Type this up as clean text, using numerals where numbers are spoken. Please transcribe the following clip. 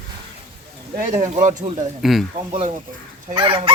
এই দেখেন গলার ঝুলটা দেখেন, কম্বলের মতো, ছাইওয়ালার মতো।